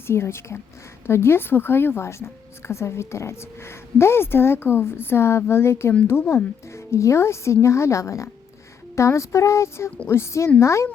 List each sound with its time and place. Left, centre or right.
0.1 s a woman's voice: left